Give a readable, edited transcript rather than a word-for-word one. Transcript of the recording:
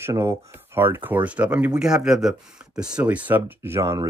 Hardcore stuff. I mean, we have to have the silly subgenres.